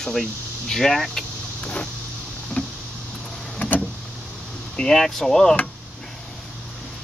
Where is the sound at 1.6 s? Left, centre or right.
Left.